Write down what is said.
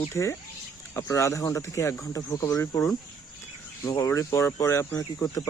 উঠে আপনারা আধা ঘন্টা থেকে 1 ঘন্টা ভোকাবুলারি পড়ুন। ভোকাবুলারি পড়ার পরে আপনারা কি করতে